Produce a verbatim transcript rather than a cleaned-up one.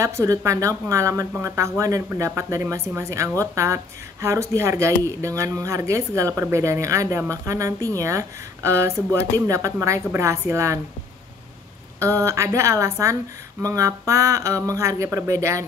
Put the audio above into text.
Sudut pandang, pengalaman, pengetahuan, dan pendapat dari masing-masing anggota harus dihargai. Dengan menghargai segala perbedaan yang ada, maka nantinya e, sebuah tim dapat meraih keberhasilan. E, ada alasan mengapa e, menghargai perbedaan.